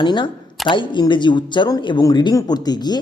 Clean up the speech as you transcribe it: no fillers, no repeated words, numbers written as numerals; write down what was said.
না, তাই ইংরেজি উচ্চারণ এবং রিডিং পড়তে গিয়ে।